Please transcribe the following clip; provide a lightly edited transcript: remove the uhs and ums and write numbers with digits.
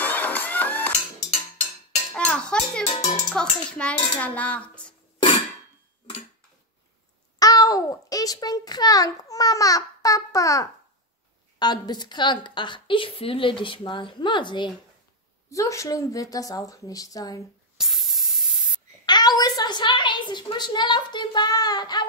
Ja, heute koche ich mal Salat. Au, ich bin krank. Mama, Papa. Ah, du bist krank. Ach, ich fühle dich mal. Mal sehen. So schlimm wird das auch nicht sein. Psst. Au, ist das heiß. Ich muss schnell auf den Bad. Au.